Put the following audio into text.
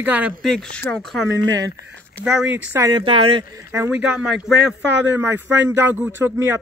We got a big show coming, man. Very excited about it. And we got my grandfather and my friend Doug who took me up.